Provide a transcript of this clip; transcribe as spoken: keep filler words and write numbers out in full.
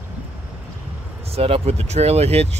Set up with the trailer hitch.